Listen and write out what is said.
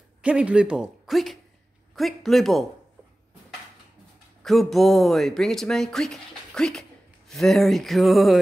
Get me blue ball. Quick, quick, blue ball. Good boy. Bring it to me. Quick, quick. Very good.